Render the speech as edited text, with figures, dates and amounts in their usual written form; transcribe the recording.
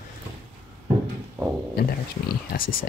And there's me, as I said.